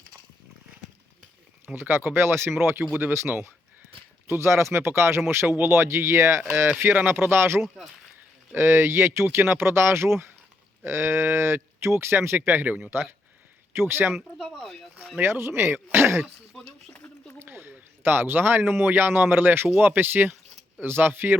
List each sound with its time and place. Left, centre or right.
1.6 s speech: right
15.2 s speech: right
16.5 s a sound: centre
17.4 s speech: right